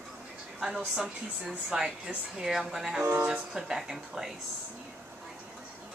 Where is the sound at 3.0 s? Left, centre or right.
Right.